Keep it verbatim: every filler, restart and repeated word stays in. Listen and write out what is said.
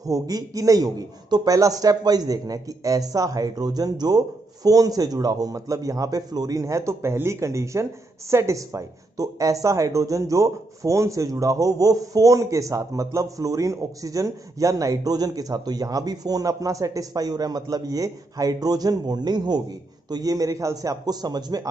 होगी कि नहीं होगी। तो पहला स्टेप वाइज देखना है कि ऐसा हाइड्रोजन जो फोन से जुड़ा हो, मतलब यहां पे फ्लोरीन है तो पहली कंडीशन सेटिस्फाई, तो ऐसा हाइड्रोजन जो फोन से जुड़ा हो वो फोन के साथ, मतलब फ्लोरीन, ऑक्सीजन या नाइट्रोजन के साथ, तो यहां भी फोन अपना सेटिस्फाई हो रहा है, मतलब ये हाइड्रोजन बॉन्डिंग होगी। तो ये मेरे ख्याल से आपको समझ में आ